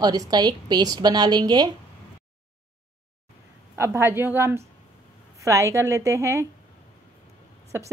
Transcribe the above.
और इसका एक पेस्ट बना लेंगे। अब भाजियों का हम फ्राई कर लेते हैं। सबसे।